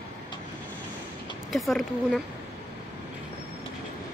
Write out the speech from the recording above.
Che fortuna.